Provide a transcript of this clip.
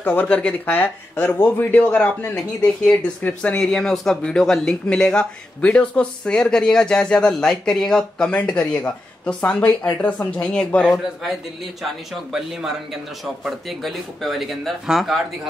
Cover करके दिखाया है। अगर वो वीडियो अगर आपने नहीं देखी है, डिस्क्रिप्शन एरिया में उसका वीडियो का लिंक मिलेगा। वीडियो उसको शेयर करिएगा, ज़्यादा से ज़्यादा लाइक करिएगा, कमेंट करिएगा। तो शान भाई एड्रेस समझाइए एक बार और। एड्रेस भाई दिल्ली चांदनी चौक बल्ली मारन के अंदर शॉप पड़ती है, गली कुप्पे वाली के अंदर। हाँ। कार्ड दिखा।